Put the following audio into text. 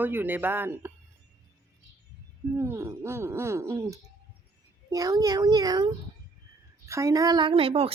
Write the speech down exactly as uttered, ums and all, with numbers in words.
อยู่ในบ้าน อืมอืมอืมอืม เงี้ยวเงี้ยวเงี้ยว ใครน่ารักไหนบอก